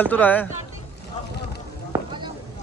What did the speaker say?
चल तो रहा है।